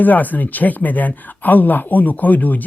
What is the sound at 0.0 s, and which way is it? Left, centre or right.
Speech, left.